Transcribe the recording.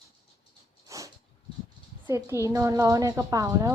เศรษฐีนอนรอในกระเป๋าแล้ว